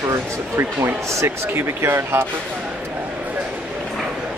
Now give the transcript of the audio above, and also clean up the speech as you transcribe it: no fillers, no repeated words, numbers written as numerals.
It's a 3.6 cubic yard hopper.